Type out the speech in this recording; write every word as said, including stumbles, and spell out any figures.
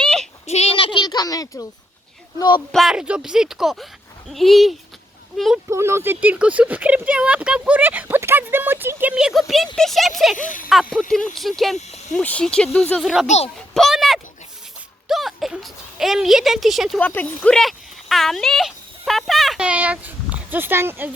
Czyli na kilka metrów. No bardzo brzydko. I mu po nodze tylko subskrypcja, łapka w górę pod każdym odcinkiem jego pięć tysięcy. A po tym odcinkiem musicie dużo zrobić. O! Ponad to em, jeden tysiąc łapek w górę, a my, papa! Jak zostanie,